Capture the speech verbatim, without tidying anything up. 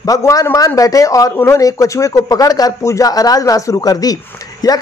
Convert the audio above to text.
भगवान मान बैठे और उन्होंने कछुए को पकड़कर पूजा आराधना शुरू कर दी। यह।